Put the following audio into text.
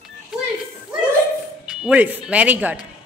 Wolf. Wolf. Very good.